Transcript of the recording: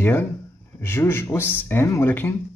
ديال جوج أس m ولكن.